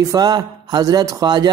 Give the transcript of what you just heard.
खलीफा हज़रत ख्वाजा।